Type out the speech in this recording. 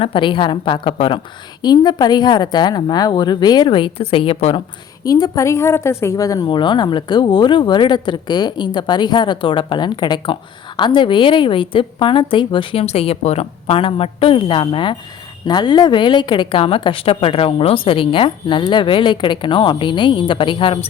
பரிகாரம் பார்க்க போகிறோம். இந்த பரிகாரத்தை நம்ம ஒரு வேர் வைத்து செய்ய போகிறோம். இந்த பரிகாரத்தை செய்வதன் மூலம் நம்மளுக்கு ஒரு வருடத்திற்கு இந்த பரிகாரத்தோட பலன் கிடைக்கும். அந்த வேரை வைத்து பணத்தை வசியம் செய்ய போகிறோம். பணம் மட்டும் இல்லாமல் நல்ல வேலை கிடைக்காம கஷ்டப்படுறவங்களும் சரிங்க, நல்ல வேலை கிடைக்கணும் அப்படின்னு இந்த பரிகாரம்.